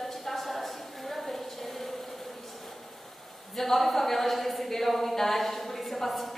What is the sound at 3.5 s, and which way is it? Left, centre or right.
A woman's voice, centre.